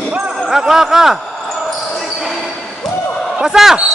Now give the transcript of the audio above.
Kuha ka! Pasa!